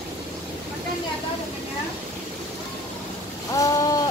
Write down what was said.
Makan ya,